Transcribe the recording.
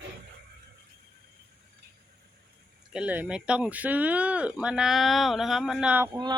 ก็เลยไม่ต้องซื้อมะนาวนะคะมะนาวของเรา